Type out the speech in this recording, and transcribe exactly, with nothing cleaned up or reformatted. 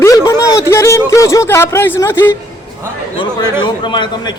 Bill બનાવો ત્યારે એમ કહો છો કે આ પ્રાઇસ નથી. કોર્પોરેટ લો પ્રમાણે તમને.